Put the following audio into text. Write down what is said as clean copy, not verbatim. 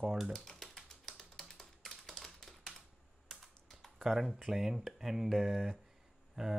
Called current client, and